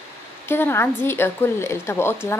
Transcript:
كده أنا عندي كل الطبقات اللي أنا.